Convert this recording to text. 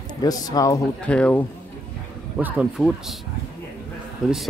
Guest house, hotel, Western foods. So this.